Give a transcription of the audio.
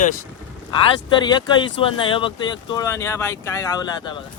यश आज तर एक इसवण नाही. हे बघतो एक तोळ आणि ह्या बाईक काय गावला आता बघा.